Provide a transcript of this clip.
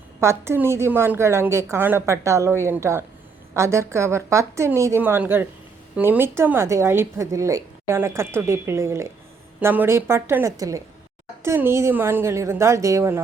10 நீதிமான்கள் அங்கே காணப்பட்டாலோ என்றார். அதற்கு அவர், 10 நீதிமான்கள் நிமித்தம் அதை அழிப்பதில்லை. கர்த்தருடைய பிள்ளைகளே, நம்முடைய பட்டணத்திலே 10 நீதிமான்கள் இருந்தால் தேவன்.